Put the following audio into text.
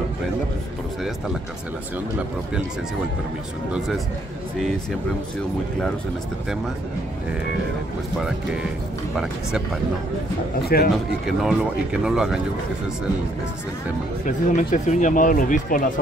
Emprenda, pues procede hasta la cancelación de la propia licencia o el permiso. Entonces, sí, siempre hemos sido muy claros en este tema, pues para que sepan, ¿no? Y que no lo hagan. Yo creo que ese es el tema. Precisamente hace un llamado al obispo a las